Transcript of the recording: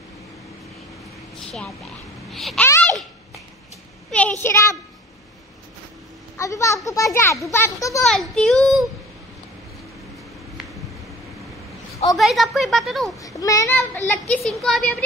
बेशरम। अभी मैं आपके पास जाती हूँ, आपको बोलती हूँ। और गाइस आपको एक बात बताऊँ, मैं ना लक्की सिंह को अभी अपनी।